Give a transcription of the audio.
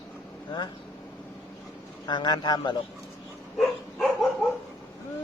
ฮะ หางานทำเหรอลูก